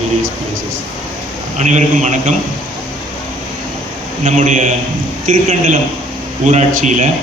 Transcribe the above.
Various places. அனைவருக்கும் வணக்கம். நம்முடைய திருக்கண்டலம் ஊராட்சியில்.